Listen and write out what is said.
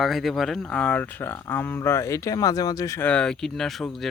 লাগাইতে পারেন। আর আমরা এটা মাঝে মাঝে কীটনাশক।